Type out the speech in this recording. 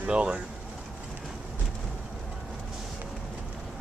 Building.